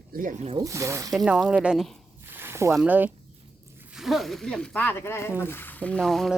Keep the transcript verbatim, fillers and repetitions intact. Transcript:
เลี้ยงหนูบ่ เป็นหน้องเลยเลยนี่ ถ่วมเลย เออเลี้ยงป้าจะก็ได้ อืมเป็นหน้องเลย